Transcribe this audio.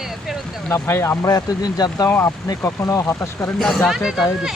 ফেরত দেওয়া। না ভাই, আমরা এতদিন জানতাম আপনি কখনো হতাশ করেন না, যা চাই তাই।